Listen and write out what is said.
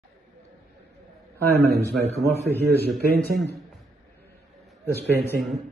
Hi, my name is Michael Murphy. Here's your painting. This painting